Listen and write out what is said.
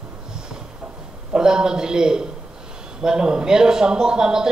प्रधानमन्त्रीले भन्नुभयो, मेरो सम्मुखमा मात्रै।